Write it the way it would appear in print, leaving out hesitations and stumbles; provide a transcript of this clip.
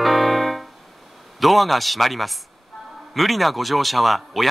ドアが閉まります。無理なご乗車はおや。